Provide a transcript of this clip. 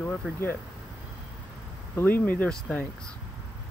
You'll ever get. Believe me, there's thanks.